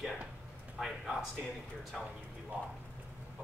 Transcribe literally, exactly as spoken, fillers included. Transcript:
Again, I am not standing here telling you he lied.